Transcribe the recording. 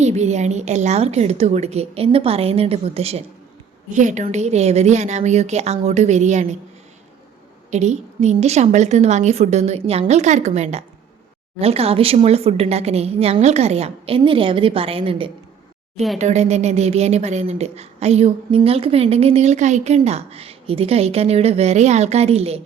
ഈ ബിരിയാണി എല്ലാവർക്കും എടുത്തു കൊടുക്കേ എന്ന് പറയുന്നുണ്ട് മുത്തശ്ശൻ. കേട്ടോണ്ട് രേവതി അനാമികയൊക്കെ അങ്ങോട്ട് വരികയാണ്. എടി, നിന്റെ ശമ്പളത്തിൽ നിന്ന് വാങ്ങിയ ഫുഡൊന്നും ഞങ്ങൾക്കാർക്കും വേണ്ട, ഞങ്ങൾക്ക് ആവശ്യമുള്ള ഫുഡ് ഉണ്ടാക്കാനേ ഞങ്ങൾക്കറിയാം എന്ന് രേവതി പറയുന്നുണ്ട്. കേട്ടോടൻ തന്നെ ദേവയാനി പറയുന്നുണ്ട്, അയ്യോ നിങ്ങൾക്ക് വേണ്ടെങ്കിൽ നിങ്ങൾ കഴിക്കണ്ട, ഇത് കഴിക്കാൻ ഇവിടെ വേറെ ആൾക്കാരില്ലേ.